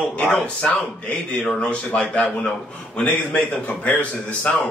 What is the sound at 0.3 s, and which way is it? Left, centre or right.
A man's voice, left.